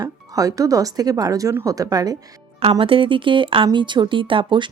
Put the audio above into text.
হয়তো 10 থেকে 12 জন হতে পারে। আমাদের এদিকে আমি, ছোটি, তাপস।